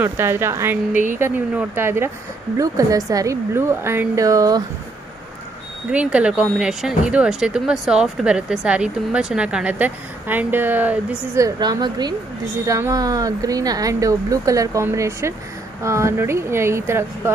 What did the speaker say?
ನೋಡ್ತಾ ಇದ್ದೀರಾ. ಆ್ಯಂಡ್ ಈಗ ನೀವು ನೋಡ್ತಾ ಇದ್ದೀರಾ blue colour saree, blue and green colour combination. ಇದು ಅಷ್ಟೇ ತುಂಬ ಸಾಫ್ಟ್ ಬರುತ್ತೆ ಸ್ಯಾರಿ, ತುಂಬ ಚೆನ್ನಾಗಿ ಕಾಣುತ್ತೆ. And this is Rama green, this is Rama green and blue colour combination. ನೋಡಿ ಈ ಥರ.